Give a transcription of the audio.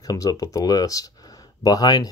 Comes up with the list. Behind